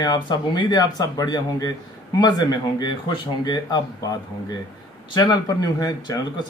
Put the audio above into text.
आप सब? उम्मीद है आप सब बढ़िया होंगे, मजे में होंगे, खुश होंगे, आबाद होंगे। चैनल पर न्यू है, चैनल को।